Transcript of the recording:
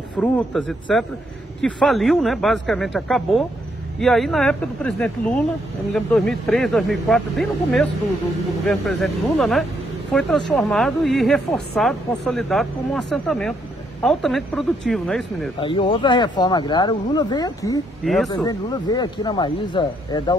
Frutas, etc., que faliu, né? Basicamente acabou. E aí, na época do presidente Lula, eu me lembro 2003, 2004, bem no começo do governo do presidente Lula, né? Foi transformado e reforçado, consolidado como um assentamento altamente produtivo, não é isso, ministro? Aí houve a reforma agrária, o Lula veio aqui, né? O presidente Lula veio aqui na Maísa dar